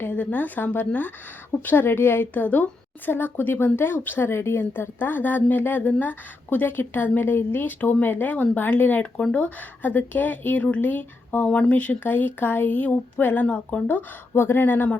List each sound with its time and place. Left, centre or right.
0.0 s a woman's voice: left
11.4 s speech: centre
14.3 s a woman's voice: left